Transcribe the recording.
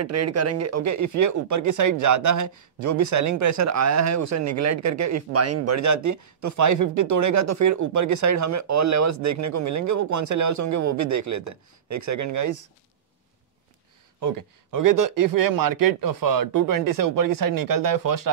Trade करेंगे। Okay, if ये ऊपर की साइड जाता है, जो भी सेलिंग प्रेशर आया है उसे निगलेक्ट करके if buying बढ़ जाती है तो 550 तोड़ेगा, तो फिर ऊपर की साइड हमें और लेवल्स देखने को मिलेंगे। वो कौन से लेवल्स होंगे वो भी देख लेते हैं। एक second guys. Okay, तो इफ ये मार्केट 220 से ऊपर की साइड निकलता है, फर्स्ट।